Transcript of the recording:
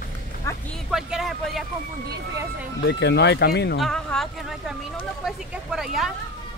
Aquí cualquiera se podría confundir, fíjese. De que no hay camino. Ajá, que no hay camino. Uno puede decir que es por allá.